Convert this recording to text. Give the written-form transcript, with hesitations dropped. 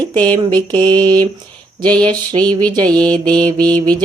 ಲಲಿತೇಂಬಿಕೆ. ಜಯ Shri ವಿಜಯೇ ದೇವಿ.